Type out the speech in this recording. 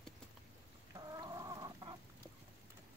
(no speech)